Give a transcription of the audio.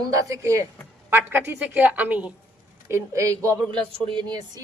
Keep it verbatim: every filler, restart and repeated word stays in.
থেকে পাটকাঠি থেকে আমি এই গোবরগুলো ছড়িয়ে নিয়েছি।